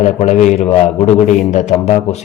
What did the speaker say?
ಕೊಳವೆ ಇರುವ ಗುಡುಗುಡೆಯಿಂದ ತಂಬಾಕು.